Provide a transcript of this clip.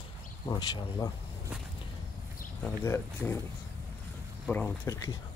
ما شاء الله. هذا تين براون تركي.